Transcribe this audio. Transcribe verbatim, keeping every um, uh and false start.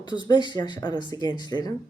otuz beş yaş arası gençlerin.